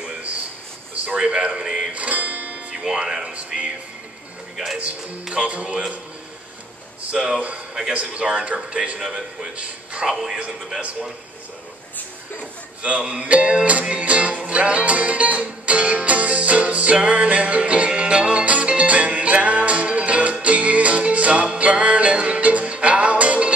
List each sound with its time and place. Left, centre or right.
1.1 s speech: right
2.0 s music: right
2.8 s speech: centre
4.7 s music: right
7.2 s a man's voice: centre
7.9 s speech: right
10.0 s a man's voice: centre
12.8 s music: right